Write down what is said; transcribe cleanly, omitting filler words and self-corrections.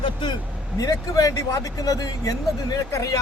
നിനക്ക് വേണ്ടി വാദിക്കുന്നത് എന്നത് നിനക്കറിയാം.